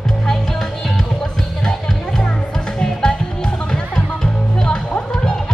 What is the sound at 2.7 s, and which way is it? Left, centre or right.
Music, centre.